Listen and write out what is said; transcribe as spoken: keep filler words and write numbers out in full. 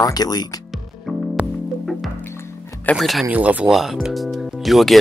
Rocket League. Every time you level up, you will get